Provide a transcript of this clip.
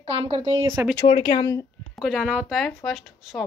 काम करते हैं, ये सभी छोड़ के हमको जाना होता है फर्स्ट शॉप।